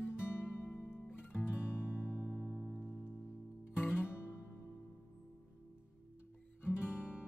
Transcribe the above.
(no speech)